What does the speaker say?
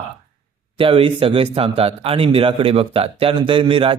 त्यावेळी सगळेच थांबतात आणि मीराकडे बघतात. त्यानंतर मीरा.